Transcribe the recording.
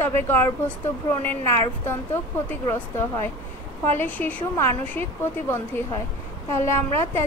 তবে গর্ভস্থ ভ্রূণের নার্ভতন্ত্র ক্ষতিগ্রস্ত হয়, ফলে শিশু মানসিক প্রতিবন্ধী হয়। তাহলে আমরা